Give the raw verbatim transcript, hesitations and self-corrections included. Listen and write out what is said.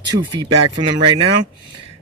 Two feet back from them right now.